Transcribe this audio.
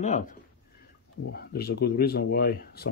Not. Well, there's a good reason why some.